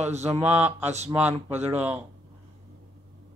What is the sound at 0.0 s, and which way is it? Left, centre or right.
Mantra, right.